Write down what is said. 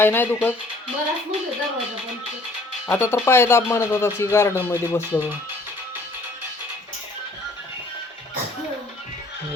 काय नाही दुखत? मलाच म्हणतोय दरवाजा बंद कर. आता तर पाय दाब म्हणत होता की गार्डन मध्ये बसलो होतो.